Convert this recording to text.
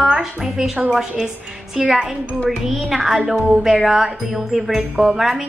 My facial wash is Sira and Guri na aloe vera. Ito yung favorite ko. Maraming